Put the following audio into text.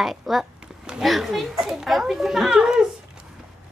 What? Open your mouth.